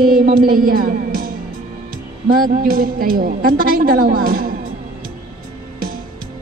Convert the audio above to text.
Ma'am Leia. Mag-duet kayo. Kanta kayong dalawa.